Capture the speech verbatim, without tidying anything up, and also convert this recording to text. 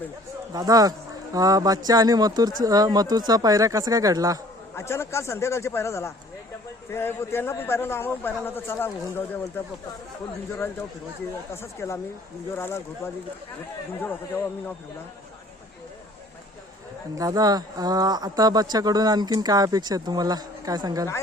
दादा, अं, बादशाह आणि मथुर मथुरचा पायऱ्या कसा काय घडला? अचानक काल संध्याकाळची पायरा झाला. ते त्यांना पण पायरा, आम्हाला पण पायरा. तर चला होऊन जाऊ द्या बोलता. कोण बिंजोर राहील तेव्हा फिरवायची. तसंच केला आम्ही. बिंजोर आला, घोटवाली बिंजोर होता तेव्हा आम्ही नाव फिरवला. दादा, अं, आता बादशाकडून आणखीन काय अपेक्षा आहे तुम्हाला, काय सांगाल?